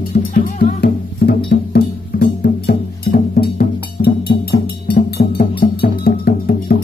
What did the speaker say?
(no speech)